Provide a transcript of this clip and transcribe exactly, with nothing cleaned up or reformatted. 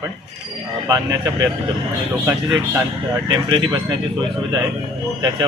आपण अ, बांधण्याचा प्रयत्न करू आणि लोकांची जे टेम्पररी बसण्याची सोयीसुविधा आहे त्याच्या.